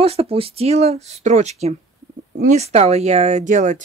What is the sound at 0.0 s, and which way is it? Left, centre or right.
Speech, right.